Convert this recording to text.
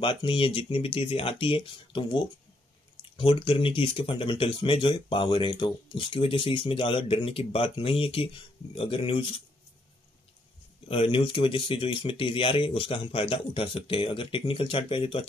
बात नहीं है, जितनी भी तेज़ी आती है तो वो होल्ड करने की इसके फंडामेंटल्स में जो है पावर है, तो उसकी वजह से इसमें ज़्यादा डरने की बात नहीं है कि अगर न्यूज़ की वजह से जो इसमें तेज़ी आ रही है उसका हम फ़ायदा उठा सकते हैं। अगर टेक्निकल चार्ट पे आ जाए तो।